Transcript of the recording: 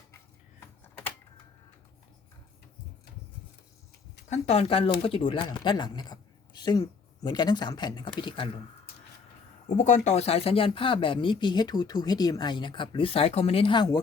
ขั้นตอนการลงก็จะดูด้านหลังนะครับ ซึ่งเหมือนกันทั้ง 3 แผ่นนะครับวิธีการลง อุปกรณ์ต่อสายสัญญาณภาพแบบนี้ PH2 to HDMI นะครับ หรือสาย Component 5 หัว